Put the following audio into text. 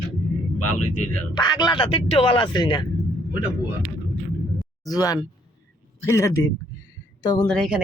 ভালোই তো। পাগলাটা তো একটু ভালো আছে না। ওইটা বুয়া। জুয়ান বুঝলা দেখ। তো বন্ধুরা, এখানে।